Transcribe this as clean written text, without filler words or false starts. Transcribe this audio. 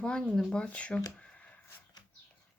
Не бачу.